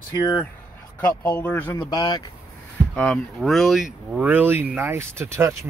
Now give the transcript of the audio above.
Here, cup holders in the back. Really, really nice to touch.